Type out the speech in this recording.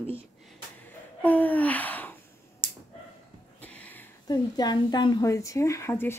তো এই চান টান হয়েছে আজকে।